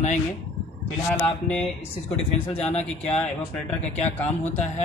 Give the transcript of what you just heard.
बनाएंगे। फिलहाल आपने इस चीज़ को डिफरेंशियल जाना कि क्या एवापोरेटर का क्या काम होता है।